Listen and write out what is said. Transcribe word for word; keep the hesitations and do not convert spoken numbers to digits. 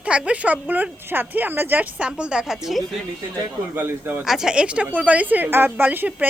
থাকবে সবগুলোর সাথে, আমরা জাস্ট স্যাম্পল দেখাচ্ছি। যদি নিতে চায় কোল বালিশ দেওয়া। আচ্ছা, এক্সট্রা কোল বালিশের বালিশের।